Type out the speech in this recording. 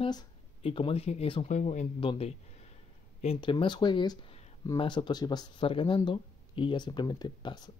Y como dije, es un juego en donde entre más juegues, más satoshi vas a estar ganando y ya simplemente vas.